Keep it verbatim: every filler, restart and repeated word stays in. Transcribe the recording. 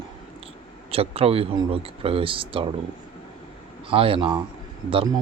చక్రవ్యూహంలోకి ప్రవేశిస్తాడు. ఆయన ధర్మ.